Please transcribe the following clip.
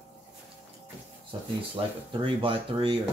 So I think it's like a 3x3 or